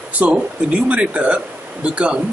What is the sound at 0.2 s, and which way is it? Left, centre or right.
Speech, right.